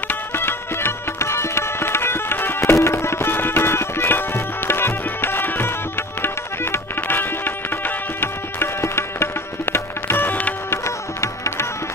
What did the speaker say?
(no speech)